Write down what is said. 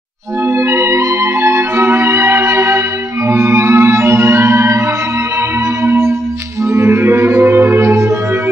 (no speech)